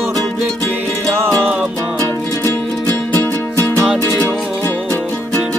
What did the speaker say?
করবে কে আমারে? আরে ও।